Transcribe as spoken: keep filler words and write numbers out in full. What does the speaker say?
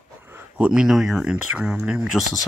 Let me know your Instagram name just a second.